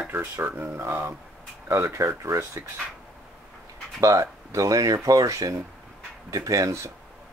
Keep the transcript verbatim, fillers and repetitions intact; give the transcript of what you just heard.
Certain um, other characteristics. But the linear portion depends.